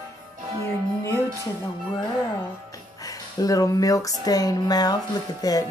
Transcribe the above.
You're new to the world. Little milk-stained mouth. Look at that.